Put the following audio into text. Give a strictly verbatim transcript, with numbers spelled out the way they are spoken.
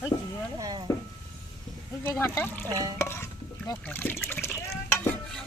হয়েছে বলো? হ্যাঁ। এই যে ঘাটা। হ্যাঁ। দেখো।